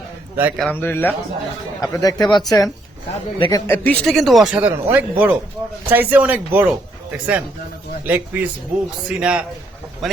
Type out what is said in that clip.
যাক আলহামদুলিল্লাহ, আপনি দেখতে পাচ্ছেন, দেখেন এই পিসটা কিন্তু অসাধারণ, অনেক বড়, সাইজে অনেক বড়, দেখছেন লেগ পিস, বুক, সিনা, মানে।